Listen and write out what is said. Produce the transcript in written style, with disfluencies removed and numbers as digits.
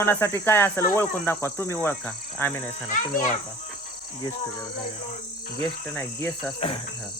जेवणासाठी काय असेल ओळखून दाखवा. तुम्ही ओळखा, आम्ही नाही सांगणार, तुम्ही ओळखा. गेस्ट. गेस्ट नाही, गेस असत.